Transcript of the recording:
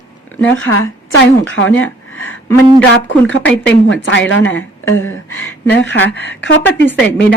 นะคะใจของเขาเนี่ย มันรับคุณเข้าไปเต็มหัวใจแล้วนะ เออ นะคะเขาปฏิเสธไม่ได้